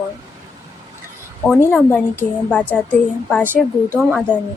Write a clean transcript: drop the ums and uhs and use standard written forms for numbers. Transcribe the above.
অনিল আম্বানিকে বাঁচাতে পাশে গৌতম আদানি।